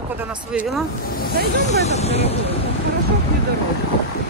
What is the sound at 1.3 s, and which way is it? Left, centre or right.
Speech, right.